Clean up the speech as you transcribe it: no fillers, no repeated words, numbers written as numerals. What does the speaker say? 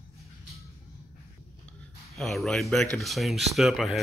All right, back at the same step, I had